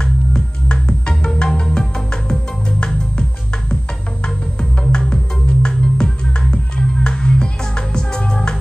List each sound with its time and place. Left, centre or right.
0.0 s music: centre
4.6 s music: centre